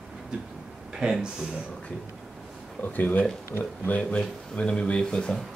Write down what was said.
Depends. Okay. Okay, where, let me weigh first, huh?